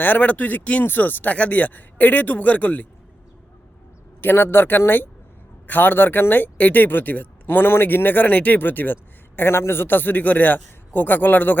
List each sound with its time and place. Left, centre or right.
0.0 s speech: left
4.2 s speech: left